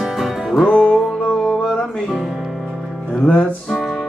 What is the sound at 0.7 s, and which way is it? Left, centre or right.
Music, left.